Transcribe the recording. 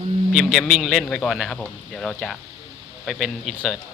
พิมพ์ Gaming เล่นไปก่อนนะครับผม เดี๋ยวเราจะไปเป็น insert.